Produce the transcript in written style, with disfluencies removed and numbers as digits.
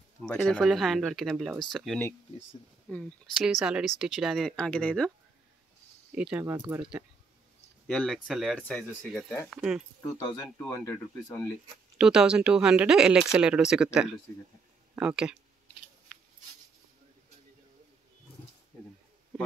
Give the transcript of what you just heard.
ತುಂಬಾ. ಇದು full hand work ಇದೆ blouse. Unique piece. Sleeves already stitched ಆಗಿದೆ ಇದು. ಈ ಥರ ವರ್ಕ್ ಬರುತ್ತೆ. L XL ಎರಡು ಸೈಜು ಸಿಗುತ್ತೆ. ₹2200 only. 2200, L XL ಎರಡು ಸಿಗುತ್ತೆ. ಎರಡು ಸಿಗುತ್ತೆ. ಓಕೆ. ಇದು.